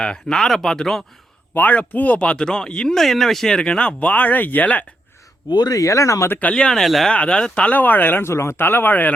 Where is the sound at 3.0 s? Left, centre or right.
Centre; by 4.9 s left.